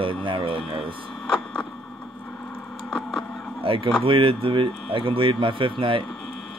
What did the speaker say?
Not really nervous. I completed my fifth night.